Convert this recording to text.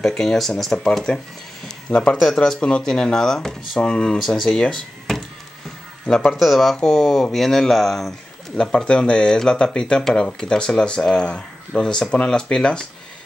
Pequeñas en esta parte. En la parte de atrás pues no tiene nada, son sencillas. En la parte de abajo viene la parte donde es la tapita para quitárselas, donde se ponen las pilas.